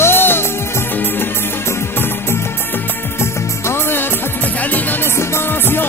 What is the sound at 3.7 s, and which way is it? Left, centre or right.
Music of bollywood, left.